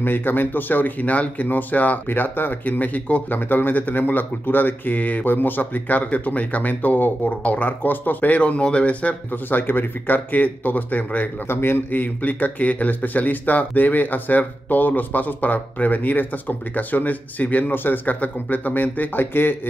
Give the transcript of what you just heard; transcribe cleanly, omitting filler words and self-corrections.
Medicamento sea original, que no sea pirata. Aquí en México lamentablemente tenemos la cultura de que podemos aplicar cierto medicamento por ahorrar costos, pero no debe ser. Entonces hay que verificar que todo esté en regla. También implica que el especialista debe hacer todos los pasos para prevenir estas complicaciones. Si bien no se descartan completamente, hay que